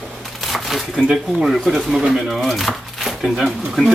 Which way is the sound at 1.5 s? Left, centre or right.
Centre.